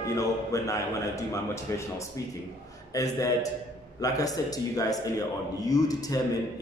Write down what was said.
When I do my motivational speaking, is that, like I said to you guys earlier on, you determine.